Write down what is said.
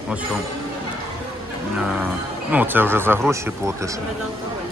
Ось о. Ну, це вже за гроші платиш.